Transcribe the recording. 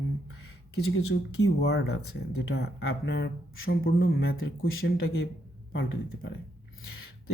কিছু কিছু কিওয়ার্ড আছে যেটা আপনার সম্পূর্ণ ম্যাথের কোয়েশ্চেনটাকে পাল্টে দিতে পারে। তো।